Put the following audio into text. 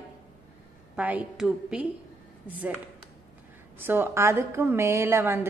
Pi 2p z. So அதுக்கு மேலே வந்து.